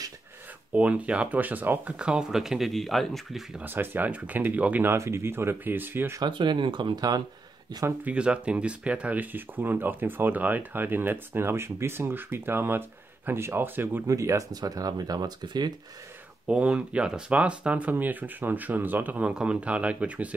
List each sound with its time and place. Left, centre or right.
0.7 s speech: centre
2.0 s speech: centre
3.6 s speech: right
4.9 s speech: right
6.2 s speech: right
8.0 s speech: centre
14.0 s speech: right
16.4 s speech: centre